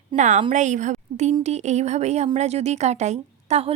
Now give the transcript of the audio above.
না, আমরা এইভাবে দিনটি এইভাবেই আমরা যদি কাটাই তাহলে।